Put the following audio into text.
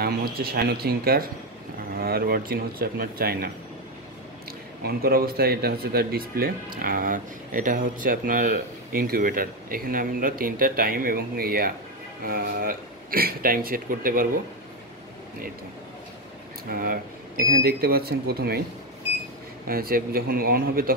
নাম হচ্ছে সাইনোথিঙ্কার, আর অরিজিন হচ্ছে আপনার চায়না। অন করা অবস্থায় এটা হচ্ছে তার ডিসপ্লে, আর এটা হচ্ছে আপনার ইনকিউবেটর। এখানে আমরা তিনটা টাইম এবং টাইম সেট করতে পারবো। এই তো। আর এখানে দেখতে পাচ্ছেন প্রথমেই যে যখন অন হবে তখন।